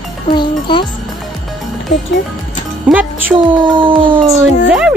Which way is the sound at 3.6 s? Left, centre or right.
Right.